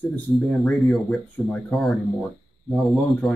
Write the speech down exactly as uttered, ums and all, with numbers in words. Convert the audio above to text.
Citizen Band radio whips for my car anymore, not alone trying.